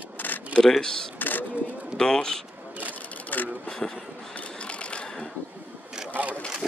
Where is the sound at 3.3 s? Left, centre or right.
Left.